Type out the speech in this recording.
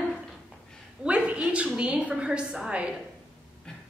With each lean from her side,